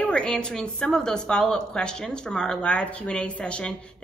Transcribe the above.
We're answering some of those follow-up questions from our live Q&A session.